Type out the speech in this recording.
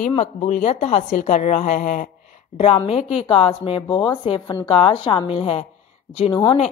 मकबूलियत हासिल कर रहा है। ड्रामे की कास्ट में बहुत से फनकार शामिल हैं जिन्होंने।